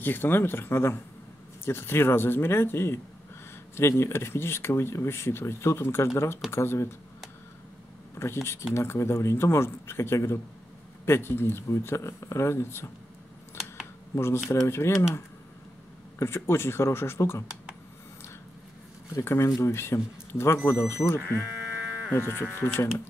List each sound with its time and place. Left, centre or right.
0.0 s speech: left
4.0 s speech: left
8.1 s speech: left
14.1 s speech: left
16.2 s speech: left
19.2 s speech: left
21.4 s sheep: centre
22.1 s speech: left